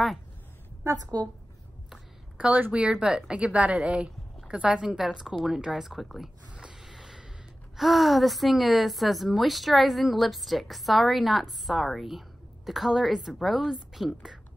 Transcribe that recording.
That's cool. Color's weird, but I give that an A because I think that it's cool when it dries quickly. Oh, this thing says moisturizing lipstick. Sorry, not sorry. The color is rose pink.